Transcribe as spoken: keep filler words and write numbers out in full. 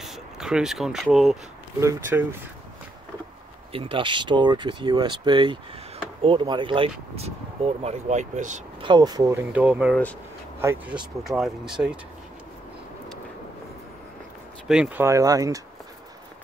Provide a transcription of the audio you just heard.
Cruise control, Bluetooth, in-dash storage with U S B, automatic lights, automatic wipers, power folding door mirrors, height adjustable driving seat. It's been ply lined.